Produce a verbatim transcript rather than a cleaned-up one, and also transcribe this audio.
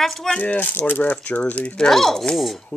One? Yeah, autographed jersey. There you go. Ooh.